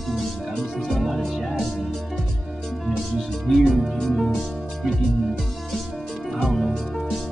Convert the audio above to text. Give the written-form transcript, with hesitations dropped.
Music. I listen to a lot of jazz and, you know, just weird, you know, freaking, I don't know.